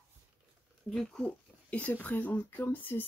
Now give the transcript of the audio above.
Du coup, il se présente comme ceci.